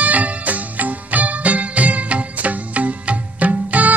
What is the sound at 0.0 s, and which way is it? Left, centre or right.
Music, right.